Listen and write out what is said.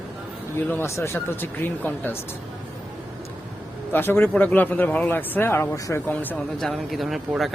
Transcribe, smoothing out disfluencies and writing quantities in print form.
Yellow মাস্টারের সাথে হচ্ছে গ্রিন কন্ট্রাস্ট। তো আশা করি প্রোডাক্টগুলো আপনাদের ভালো লাগছে। আর অবশ্যই কমেন্টসের মাধ্যমে জানাবেন কি ধরনের প্রোডাক্ট।